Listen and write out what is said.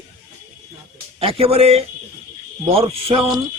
একেবারে বর্ষণ।